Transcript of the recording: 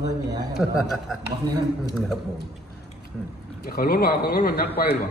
เมีย ครับผม เขารถว่า เขารถมันนักไปหรอ